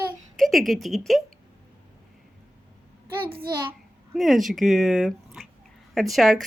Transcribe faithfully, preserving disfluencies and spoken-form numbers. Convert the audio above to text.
Gıdı gıdı gıdı. Ne aşkım? Hadi şarkı.